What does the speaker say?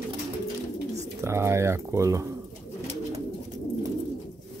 Stai acolo.